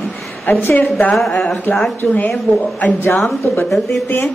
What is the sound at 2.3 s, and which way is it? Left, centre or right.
Speech, left.